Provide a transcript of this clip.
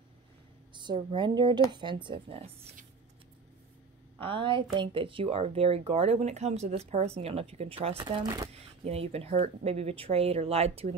Surrender defensiveness. I think that you are very guarded when it comes to this person. You don't know if you can trust them. You know, you've been hurt, maybe betrayed or lied to in